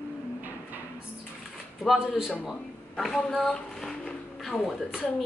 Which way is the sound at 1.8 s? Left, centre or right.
Centre.